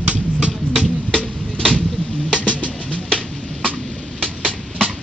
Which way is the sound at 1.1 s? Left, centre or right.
Left.